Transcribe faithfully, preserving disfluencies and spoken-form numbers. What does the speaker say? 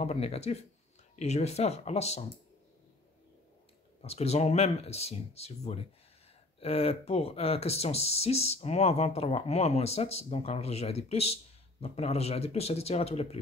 Nombre négatif. Et je vais faire la somme. Parce qu'ils ont le même signe, si vous voulez. Euh, pour euh, question six, moins vingt-trois, moins moins sept, donc on رجع هادي plus. Donc on رجع هادي plus, هادي تيغات ولا plus.